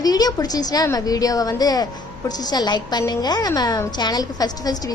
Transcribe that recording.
Video பிடிச்சிருந்துச்சுன்னா நம்ம வீடியோவை வந்து பிடிச்சிருச்சுன்னா லைக் பண்ணுங்கள். நம்ம சேனலுக்கு ஃபஸ்ட்டு.